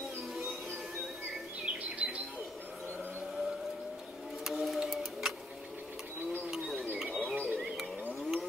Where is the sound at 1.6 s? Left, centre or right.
Right.